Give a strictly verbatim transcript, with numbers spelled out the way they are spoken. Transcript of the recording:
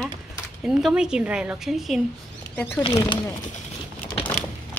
ฉันก็ไม่กินอะไรหรอกฉันกินแต่ทุเรียนนี่แหละ